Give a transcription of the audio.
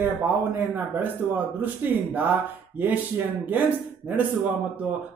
ಭಾವನೆಯನ್ನು ಬೆಳೆಸುವ ದೃಷ್ಟಿಯಿಂದ ಏಷ್ಯನ್ ಗೇಮ್ಸ್ ನಡೆಸುವ ಮತ್ತು.